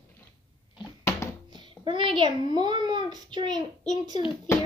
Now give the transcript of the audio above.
We're going to get more and more extreme into the theater.